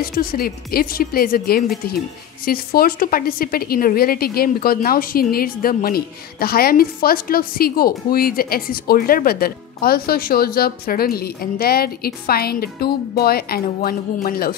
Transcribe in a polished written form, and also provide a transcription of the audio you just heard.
To sleep if she plays a game with him. She is forced to participate in a reality game because now she needs the money. The Hayami's first love Seigo, who is S's older brother, also shows up suddenly, and there it finds two boy and one woman love.